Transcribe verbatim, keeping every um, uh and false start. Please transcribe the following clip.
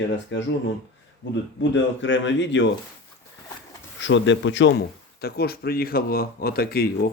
Раз кажу, ну, буде, буде окреме відео, що де по чому. Також приїхало отакий.